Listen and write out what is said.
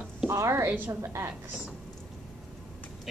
R, h of x.